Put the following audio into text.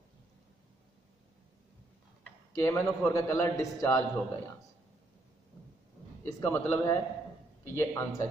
KMnO4 का colour discharge होगा यहाँ से, इसका मतलब है कि ये अनसैचुरेटेड।